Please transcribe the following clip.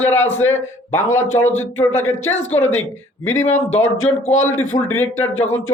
যারা আছে, বাংলা চলচ্চিত্রটাকে চেঞ্জ করে দিক। মিনিমাম 10 জন কোয়ালিটিফুল ডিরেক্টর যখন।